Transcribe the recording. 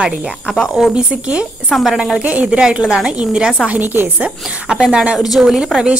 പാടില്ല. അപ്പോൾ OBCക്ക് സംവരണങ്ങൾക്ക് എതിരായിട്ടുള്ളതാണ് ഇന്ദിരാ സാഹ്നി കേസ്. അപ്പോൾ എന്താണ്, ഒരു ജോലിയിൽ